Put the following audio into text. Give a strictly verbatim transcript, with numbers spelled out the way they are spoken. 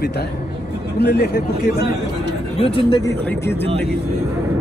कविता उनले लेखेको के भने, यो जिन्दगी खै के जिन्दगी।